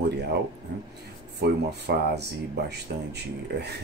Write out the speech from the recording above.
Memorial, né? Foi uma fase bastante